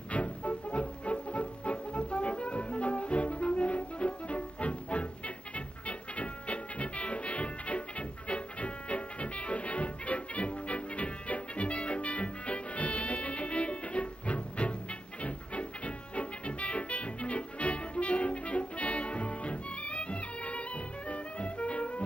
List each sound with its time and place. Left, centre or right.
0.1 s music: left